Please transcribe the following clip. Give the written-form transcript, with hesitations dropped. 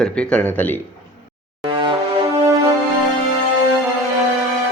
तर्फे करण्यात आली.